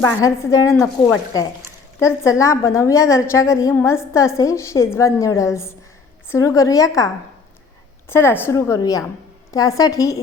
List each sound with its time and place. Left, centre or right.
0.0 s a woman's voice: centre
8.1 s a woman's voice: centre